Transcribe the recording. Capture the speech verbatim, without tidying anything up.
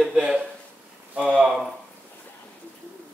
That um,